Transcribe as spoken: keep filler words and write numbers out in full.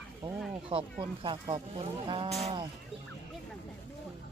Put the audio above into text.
โอ้ ขอบคุณค่ะ ขอบคุณค่ะ